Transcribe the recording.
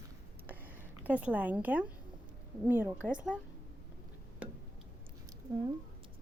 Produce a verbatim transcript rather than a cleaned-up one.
Кисленьке, в міру кисле. М.